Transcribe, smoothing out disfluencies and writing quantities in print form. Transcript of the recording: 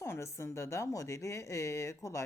Sonrasında da modeli kolay.